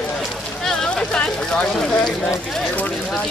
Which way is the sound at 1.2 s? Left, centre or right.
Centre.